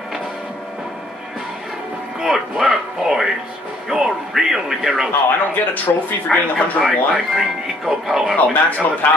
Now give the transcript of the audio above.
Good work, boys. You're real heroes. Oh, I don't get a trophy for getting 101? My green eco power. Oh, maximum power.